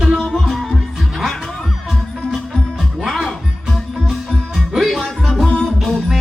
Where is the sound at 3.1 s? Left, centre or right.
Centre.